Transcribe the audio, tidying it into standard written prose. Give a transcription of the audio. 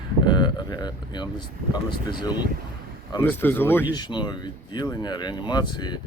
Анестезіологічного відділення реанімації.